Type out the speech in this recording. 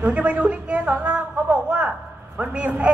หนูจะไปดูลิเกสอนรามเขาบอกว่ามันมีพระเ